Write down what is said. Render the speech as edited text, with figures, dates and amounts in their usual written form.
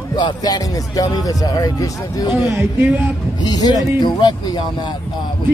Fanning this dummy that's a Hare Krishna dude. All right, He hit him directly on that.